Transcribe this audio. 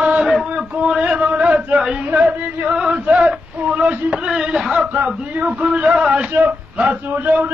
ويكون ضمنة إن ديوسك ولا شدري الحق ضيوكم لاشا غاسو.